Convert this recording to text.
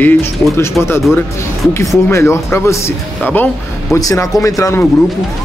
Ou transportadora, o que for melhor para você, tá bom? Vou te ensinar como entrar no meu grupo.